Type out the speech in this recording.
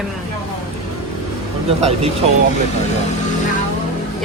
ผมจะใส่พริกโชว์ออมเล็ตหน่อยดีกว่า